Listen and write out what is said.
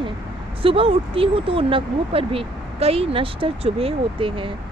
सुबह उठती हूँ तो उन नगमों पर भी कई नश्तर चुभे होते हैं।